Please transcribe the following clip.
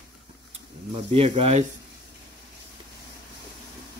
My beer, guys.